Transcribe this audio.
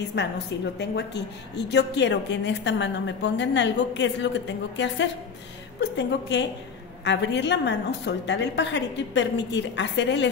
Mis manos, si lo tengo aquí y yo quiero que en esta mano me pongan algo, ¿qué es lo que tengo que hacer? Pues tengo que abrir la mano, soltar el pajarito y permitir hacer el